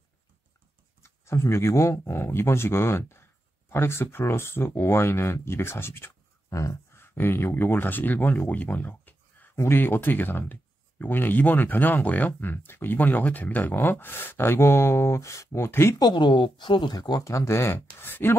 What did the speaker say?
36이고 2번식은 8x 플러스 5y는 240이죠. 요거를 다시 1번, 요거 2번이라고 할게. 우리 어떻게 계산하면 돼? 요거 그냥 2번을 변형한 거예요. 2번이라고 해도 됩니다, 이거. 자, 이거 뭐 대입법으로 풀어도 될 것 같긴 한데 1번.